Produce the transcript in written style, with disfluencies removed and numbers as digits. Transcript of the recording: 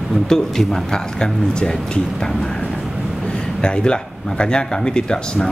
Untuk dimanfaatkan menjadi taman. Nah, itulah makanya kami tidak.